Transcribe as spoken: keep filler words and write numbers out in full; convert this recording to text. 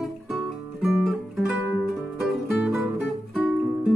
(no speech)